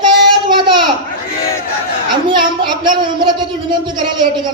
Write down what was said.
एकच वादा. आम्ही आपल्याला नम्रतेची विनंती करायला या ठिकाणी.